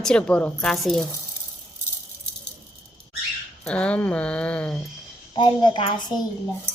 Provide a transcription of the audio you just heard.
வச்சிட போகிறோம் காசையும். ஆமாம். பாருங்க, காசே இல்லை.